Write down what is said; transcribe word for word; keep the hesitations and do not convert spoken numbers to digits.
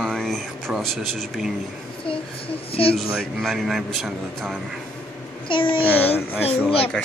My process is being used like ninety-nine percent of the time, and I feel like I